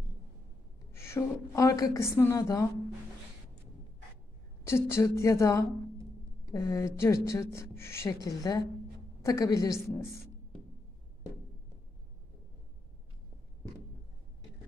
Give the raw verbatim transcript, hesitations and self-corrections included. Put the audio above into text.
Şu arka kısmına da çıt çıt ya da e, cırt cırt şu şekilde takabilirsiniz.